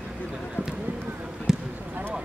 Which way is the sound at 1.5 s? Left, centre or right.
Centre.